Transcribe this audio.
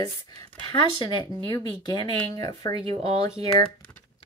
Passionate new beginning for you all here.